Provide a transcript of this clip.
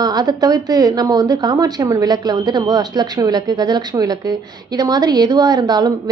அதை தவிர்த்து நம்ம வந்து காமாட்சி அம்மன் விளக்கில் வந்து நம்ம அஷ்டலக்ஷ்மி விளக்கு, கஜலட்சுமி விளக்கு, இதை மாதிரி எதுவாக இருந்தாலும்.